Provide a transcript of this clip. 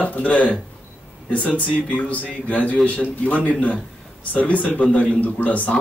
ಅಂದ್ರೆ SLC, PUC, graduation, even in service ಅಲ್ಲಿ ಬಂದಾಗ್ಲಿಂದ ಕೂಡ.